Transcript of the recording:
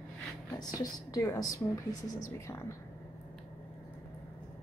Let's just do as small pieces as we can.